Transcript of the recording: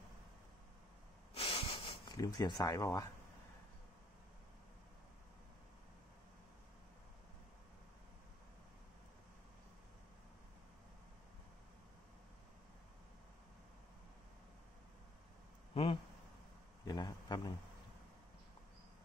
ลืมเสียบสายเปล่าวะ เดี๋ยวนะแป๊บนึง